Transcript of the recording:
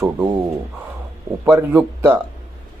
ఉపర్యుక్త.